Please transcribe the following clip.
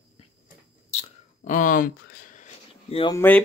You know, maybe.